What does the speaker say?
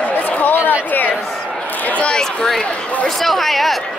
It's cold up here. It's like great. We're so high up.